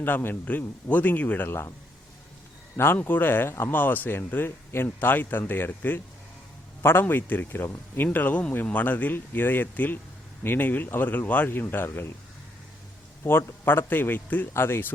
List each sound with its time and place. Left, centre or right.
0.0 s speech: left
2.7 s speech: left
13.2 s speech: left